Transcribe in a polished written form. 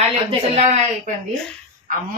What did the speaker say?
ముసలిదాని అయిపోయింది అమ్మ.